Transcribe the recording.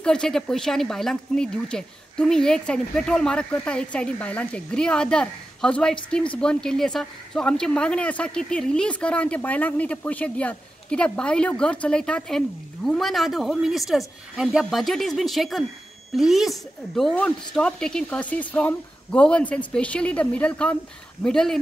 करचे ते पयशे आनी बायलांक न्ही दिवचे. तुमी एक सायडीन पेट्रोल म्हारग करता, एक सायडीन बायलांचे गृह आधार, हावजवायफ स्किम्स बंद केल्ली आसा. सो आमची मागणी आसा की ती रिलीज करा आनी ते बायलांक न्ही ते पयशे दियात, कित्याक बायलो घर चलयतात and women are the home ministers and their budget is been shaken. Please don't stop taking curses from Goans and specially the middle.